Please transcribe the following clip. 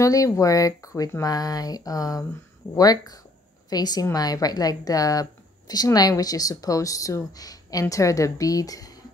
Usually work with my work facing my right, like the fishing line which is supposed to enter the bead.